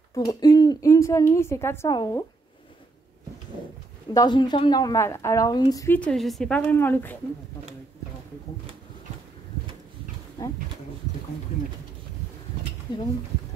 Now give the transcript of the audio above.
Pour une seule nuit, c'est 400 €. Dans une chambre normale. Alors une suite, je sais pas vraiment le prix. Ouais. C'est compris, mais.